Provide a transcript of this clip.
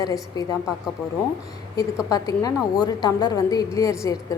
Recipe தான் பார்க்க போகிறோம். இதுக்கு பார்த்திங்கன்னா நான் ஒரு டம்ளர் வந்து இட்லி அரிசி எடுத்துருக்கேன்.